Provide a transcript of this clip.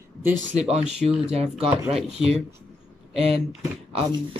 This slip-on shoe that I've got right here, and